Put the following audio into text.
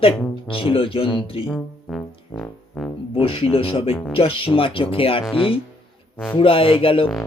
ছিল যন্ত্রী। বসিল সবে চশমা চোখে আটি, ফুরায়ে গেল।